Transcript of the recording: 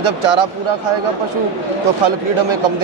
जब चारा पूरा खाएगा पशु तो खल फीड हमें कम।